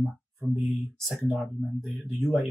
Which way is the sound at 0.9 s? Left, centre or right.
Centre.